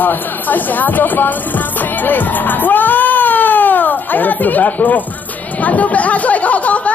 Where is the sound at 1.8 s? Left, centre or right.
Left.